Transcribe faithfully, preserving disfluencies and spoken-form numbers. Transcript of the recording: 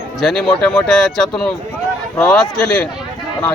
ज्यांनी मोठ्या मोठ्या याच्यातून प्रवास केले, पण.